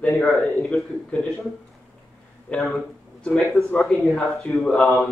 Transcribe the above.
Then you are in a good condition. To make this working, you have to